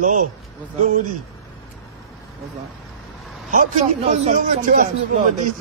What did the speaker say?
Law. Don't worry. What's that? How can you pull me over to ask me for my